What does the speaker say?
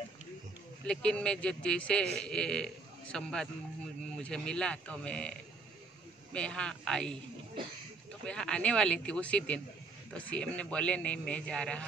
लेकिन मैं जैसे ये संवाद मुझे मिला तो मैं यहाँ आई। तो मैं यहाँ आने वाली थी उसी दिन, तो सीएम ने बोले नहीं मैं जा रहा।